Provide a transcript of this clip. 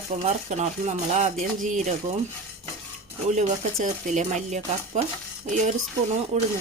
അപ്പം വറുക്കണോർത്ത് നമ്മൾ ആദ്യം ജീരകവും ഉലുവൊക്കെ ചേർത്തില്ലേ, മല്ലിയൊക്കെ. അപ്പം ഈ ഒരു സ്പൂണ് ഉഴുന്ന്.